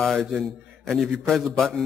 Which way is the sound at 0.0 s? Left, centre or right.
Centre.